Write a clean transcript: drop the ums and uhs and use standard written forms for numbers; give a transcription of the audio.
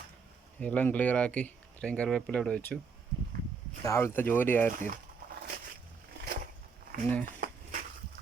എല്ലാം ക്ലിയറാക്കി ഇത്രയും കറിവേപ്പില ഇവിടെ വെച്ചു. രാവിലത്തെ ജോലിയായിരുന്നു ഇത്. പിന്നെ.